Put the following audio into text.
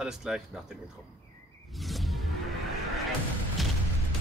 Alles gleich nach dem Intro.